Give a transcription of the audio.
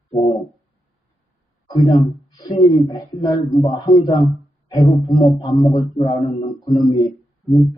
그냥 스님이 맨날 뭐 항상 배고프면 밥 먹을 줄 아는 놈 그놈이, 응?